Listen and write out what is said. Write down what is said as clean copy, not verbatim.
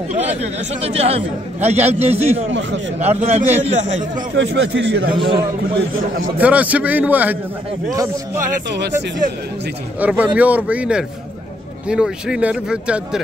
اش عطيتي حامي؟ حاجة عبد العزيز العرض راه باقي. شو بعتي لي؟ ترى 70 واحد. 440,000، 22,000 تاع الدرهم.